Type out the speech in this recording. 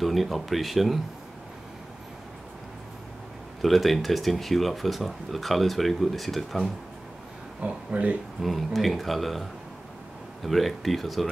Don't need operation. To let the intestine heal up first. The color is very good. You see the tongue? Oh, really? Pink color. And very active also, right?